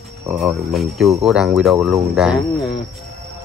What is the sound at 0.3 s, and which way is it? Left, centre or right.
Speech, centre.